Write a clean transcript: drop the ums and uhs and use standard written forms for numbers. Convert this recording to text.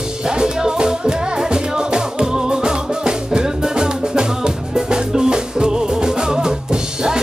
Daddy-o, daddy-o, kunnen dansen en doe het solo.